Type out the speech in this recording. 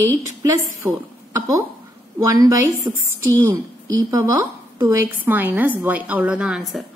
8 plus 4. அப்போ 1 by 16 e power 2x minus y. அவ்வளோதான் answer.